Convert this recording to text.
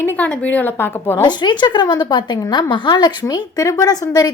இன்னைக்கான வீடியோவில் பார்க்க போகிறோம். ஸ்ரீசக்கரம் வந்து பார்த்தீங்கன்னா மகாலட்சுமி திரிபுர சுந்தரி.